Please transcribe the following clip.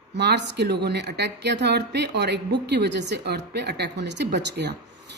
Mars के लोगों ने अटैक किया था अर्थ पे और एक बुक की वजह से अर्थ पे अटैक होने से बच गया।